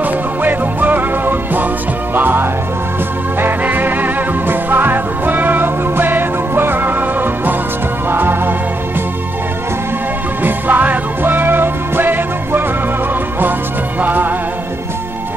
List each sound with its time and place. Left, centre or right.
0.0 s music: right
10.4 s music: right
14.0 s music: right